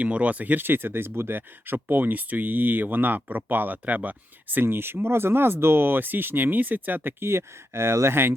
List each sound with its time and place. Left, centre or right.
0.0 s speech: right
4.6 s speech: right